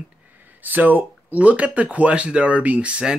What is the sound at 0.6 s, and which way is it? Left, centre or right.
Speech, right.